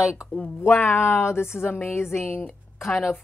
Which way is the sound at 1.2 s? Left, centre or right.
Left.